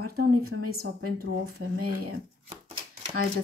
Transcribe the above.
Partea unei femei sau pentru o femeie. Haideți.